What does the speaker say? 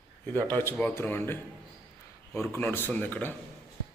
ఇది attach bathroom అండి. Work నడుస్తుంది ఇక్కడ.